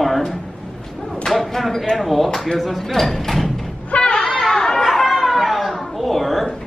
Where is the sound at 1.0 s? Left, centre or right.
Centre.